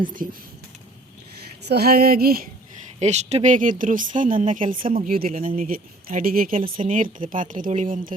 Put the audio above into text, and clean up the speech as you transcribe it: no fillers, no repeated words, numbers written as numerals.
So ಹಾಗಾಗಿ ಎಷ್ಟು ಬೇಗ ಇದ್ದರೂ ಸಹ ನನ್ನ ಕೆಲಸ ಮುಗಿಯುವುದಿಲ್ಲ. ನನಗೆ ಅಡಿಗೆ ಕೆಲಸನೇ ಇರ್ತದೆ, ಪಾತ್ರೆ ತೊಳೆಯುವಂಥದ್ದು.